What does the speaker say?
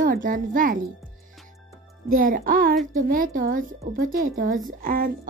Jordan Valley. There are tomatoes, potatoes and